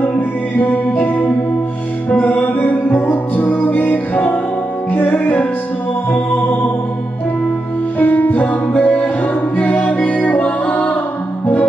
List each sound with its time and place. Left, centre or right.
0.6 s music: left
8.0 s music: left